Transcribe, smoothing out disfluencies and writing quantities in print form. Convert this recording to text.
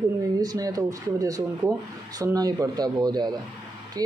उनको इंग्लिश नहीं आता, उसकी वजह से उनको सुनना ही पड़ता है बहुत ज़्यादा।